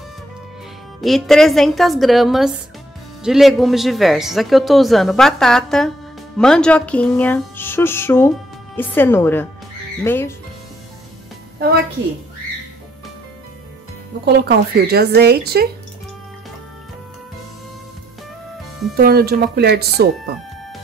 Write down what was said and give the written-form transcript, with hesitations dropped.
E 300 gramas de legumes diversos. Aqui eu tô usando batata, mandioquinha, chuchu e cenoura. Meio. Então aqui, vou colocar um fio de azeite, em torno de uma colher de sopa.